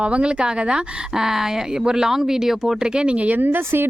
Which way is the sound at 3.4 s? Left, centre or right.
Right.